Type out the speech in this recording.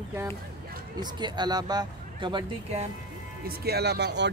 Camp, इसके अलावा kabaddi camp, इसके अलावा।